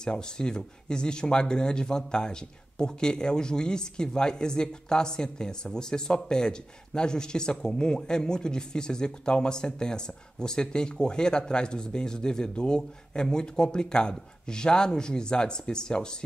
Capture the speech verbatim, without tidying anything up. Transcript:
Cível existe uma grande vantagem, porque é o juiz que vai executar a sentença, você só pede. Na justiça comum é muito difícil executar uma sentença, você tem que correr atrás dos bens do devedor, é muito complicado. Já no juizado especial